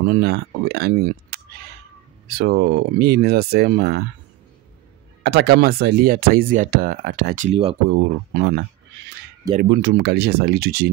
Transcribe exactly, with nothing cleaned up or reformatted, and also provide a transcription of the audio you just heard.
Unaona, yani, so mi naweza sema hata kama Sally saizi ata, ataachiliwa kuwe huru, unaona, jaribuni tu mkalishe Sally tu chini.